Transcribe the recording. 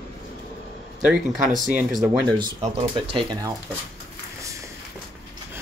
There you can kind of see in because the window's a little bit taken out. But.